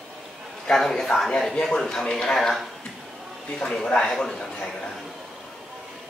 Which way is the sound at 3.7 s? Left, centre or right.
Centre.